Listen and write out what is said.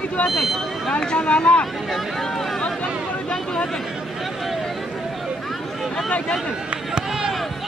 ଚାଲ, ଚାଲ, ହେଲା।